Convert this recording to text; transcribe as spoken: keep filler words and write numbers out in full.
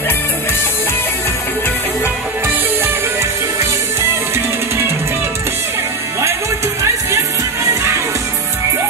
วัยรุ่นอยู่ไหนเสียงมาหน่อยแล้ว